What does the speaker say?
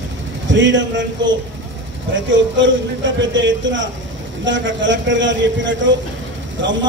Freedom run కు ప్రతి ఒక్కరూ ఇంత పెద్ద ఎత్తున ఇందాక కలెక్టర్ గారు చెప్పినట్టు.